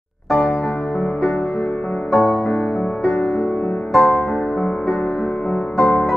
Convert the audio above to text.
(no speech)